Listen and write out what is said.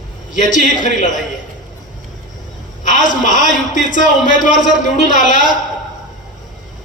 याची ही खरी लढाई आहे. आज महायुतीचा उमेदवार जर निवडून आला.